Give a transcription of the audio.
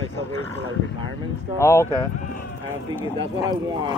Myself ready for like retirement and stuff. Oh, okay. And I'm thinking that's what I want.